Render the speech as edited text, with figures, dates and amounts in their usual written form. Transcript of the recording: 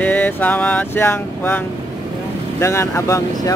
Selamat siang, Bang. Dengan Abang siapa?